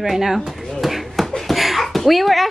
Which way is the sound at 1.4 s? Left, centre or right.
Centre.